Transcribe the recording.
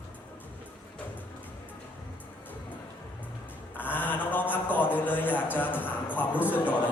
น้องๆครับก่อนอื่นเลยอยากจะถามความรู้สึกก่อนเลย